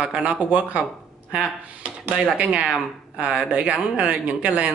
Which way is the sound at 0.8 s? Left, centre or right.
Centre.